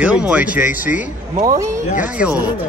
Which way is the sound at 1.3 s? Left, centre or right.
Centre.